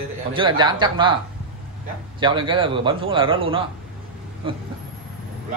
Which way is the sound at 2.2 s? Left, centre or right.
Centre.